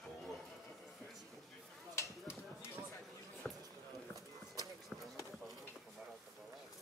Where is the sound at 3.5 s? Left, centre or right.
Centre.